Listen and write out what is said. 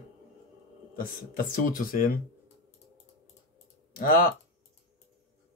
Das so zu sehen. Ah.